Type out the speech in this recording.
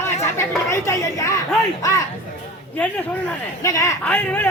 சாப்பிட்டா வயிற்றா ஏரியா? ஏய், என்ன சொன்ன நானு? என்னங்க? 1000 வேலை.